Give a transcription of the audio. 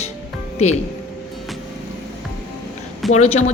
তেল, বড় চামচ।